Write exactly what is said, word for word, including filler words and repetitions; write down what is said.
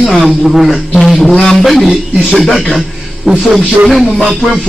Ngambulula ngamba ni isedaka ufonctionne mu ma point.